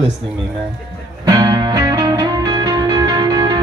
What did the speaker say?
Listening me, man.